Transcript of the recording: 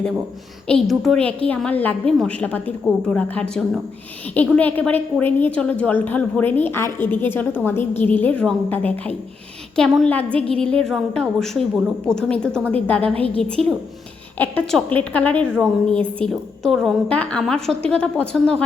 দেবো। এই দুটো র্যাকই আমার লাগবে মশলাপাতির কৌটো রাখার জন্য। এগুলো একেবারে করে নিয়ে চলো জল ঠল ভরে নিই। আর এদিকে চলো তোমাদের গ্রিলের রঙটা দেখাই, কেমন লাগছে গ্রিলের রঙটা অবশ্যই বলো। প্রথমে তো তোমাদের দাদাভাই গেছিলো, একটা চকলেট কালারের রং নিয়ে এসেছিলো। তো রঙটা আমার সত্যি কথা পছন্দ হয়।